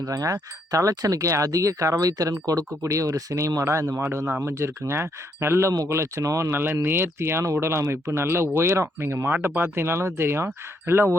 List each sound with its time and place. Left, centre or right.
0.0 s speech: right
6.5 s speech: right